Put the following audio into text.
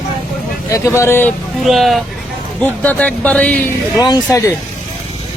একেবারে পুরা বুকদাত একবারেই রং সাইডে।